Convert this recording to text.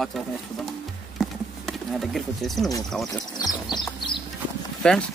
Box open చేసి చూద్దాం. నా దగ్గరికి వచ్చేసి నువ్వు కవర్ చేసుకుంటావు ఫ్రెండ్స్.